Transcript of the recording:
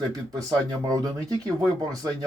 Підписання миру не тільки виборзання.